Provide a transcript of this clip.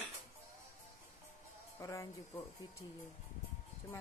Ora njupuk video. Cuman.